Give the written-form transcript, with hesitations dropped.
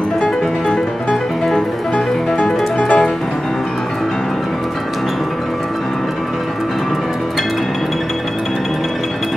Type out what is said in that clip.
(no speech)